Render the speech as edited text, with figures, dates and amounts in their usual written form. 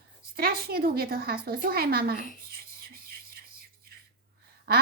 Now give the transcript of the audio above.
Strasznie długie to hasło. Słuchaj, mama.